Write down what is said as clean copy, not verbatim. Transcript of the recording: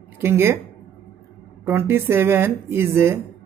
लिखेंगे 27 is.